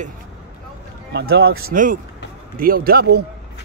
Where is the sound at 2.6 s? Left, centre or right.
Right.